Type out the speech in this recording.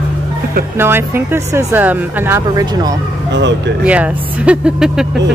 No, I think this is an Aboriginal. Oh, okay. Yes. Oh.